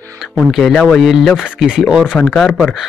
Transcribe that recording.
उनके अलावा ये लफ्ज़ किसी और फनकार पर।